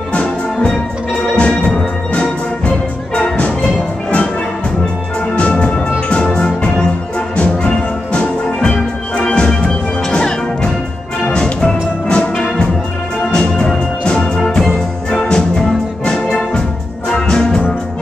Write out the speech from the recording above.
(no speech)